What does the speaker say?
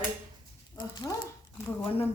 આહા, ભગવાનના.